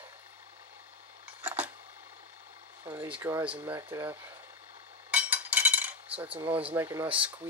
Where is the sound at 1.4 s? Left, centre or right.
Centre.